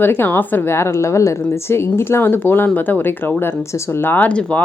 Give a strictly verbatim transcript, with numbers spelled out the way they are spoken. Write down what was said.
வரைக்கும் ஆஃபர் வேறு லெவலில் இருந்துச்சு. இங்கிட்டலாம் வந்து போகலான்னு பார்த்தா ஒரே க்ரௌடாக இருந்துச்சு. ஸோ லார்ஜ் வா.